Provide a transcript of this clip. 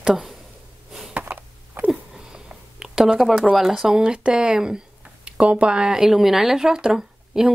Estoy loca por probarlas. Son como para iluminar el rostro. Y es un